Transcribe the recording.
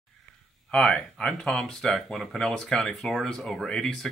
Hi, I'm Tom Steck, one of Pinellas County, Florida's over 86